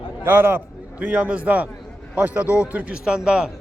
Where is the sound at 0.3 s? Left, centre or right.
Right.